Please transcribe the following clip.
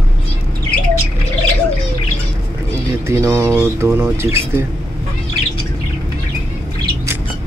ये तीनों दोनों चिक्स थे।